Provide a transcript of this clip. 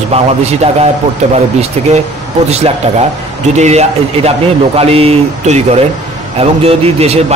বাংলাদেশি টাকায় পড়তে পারে 20 থেকে 25 লাখ টাকা, যদি এটা আপনি লোকালি তৈরি করেন। এবং যদি দেশের।